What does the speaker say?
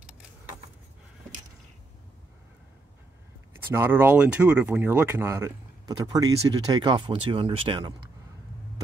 It's not at all intuitive when you're looking at it, but they're pretty easy to take off once you understand them.